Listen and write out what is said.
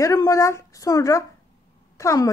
Yarım model, sonra tam model.